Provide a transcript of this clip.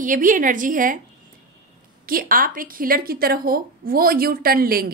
ये भी एनर्जी है कि आप एक हीलर की तरह हो, वो यू टर्न लेंगे।